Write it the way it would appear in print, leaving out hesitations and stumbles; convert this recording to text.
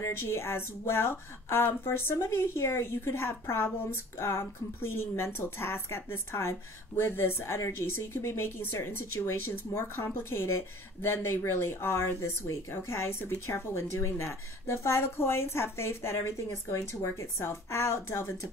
Energy as well. For some of you here, you could have problems completing mental tasks at this time with this energy. So you could be making certain situations more complicated than they really are this week, okay? So be careful when doing that. The Five of Coins, have faith that everything is going to work itself out. Delve into